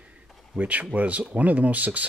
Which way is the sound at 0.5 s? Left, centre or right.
Right.